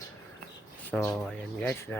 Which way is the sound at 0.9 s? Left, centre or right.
Centre.